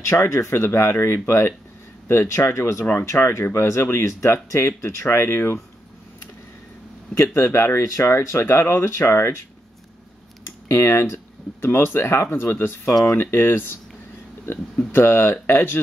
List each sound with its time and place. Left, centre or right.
0.0 s speech: left
7.2 s speech: left
10.7 s speech: left